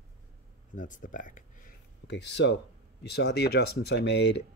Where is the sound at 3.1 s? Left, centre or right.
Left.